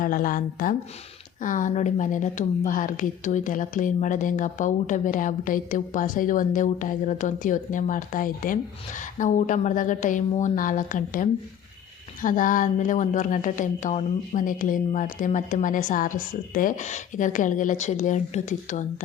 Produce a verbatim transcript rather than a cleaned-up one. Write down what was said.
ಅಂತ. ನೋಡಿ, ಮನೆಯೆಲ್ಲ ತುಂಬ ಹರಗಿತ್ತು. ಇದೆಲ್ಲ ಕ್ಲೀನ್ ಮಾಡೋದು ಹೆಂಗಪ್ಪ, ಊಟ ಬೇರೆ ಆಗ್ಬಿಟ್ಟೈತೆ, ಉಪವಾಸ ಇದು ಒಂದೇ ಊಟ ಆಗಿರೋದು ಅಂತ ಯೋಚನೆ ಮಾಡ್ತಾಯಿದ್ದೆ. ನಾವು ಊಟ ಮಾಡಿದಾಗ ಟೈಮು ನಾಲ್ಕು ಗಂಟೆ. ಅದಾದಮೇಲೆ ಒಂದುವರೆ ಗಂಟೆ ಟೈಮ್ ತೊಗೊಂಡು ಮನೆ ಕ್ಲೀನ್ ಮಾಡಿದೆ, ಮತ್ತು ಮನೆ ಸಾರಿಸಿದೆ. ಈಗ ಕೆಳಗೆಲ್ಲ ಚೆಲ್ಲಿ ಅಂಟುತ್ತಿತ್ತು ಅಂತ.